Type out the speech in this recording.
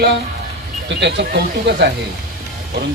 तर त्याचं कौतुकच आहे. परंतु.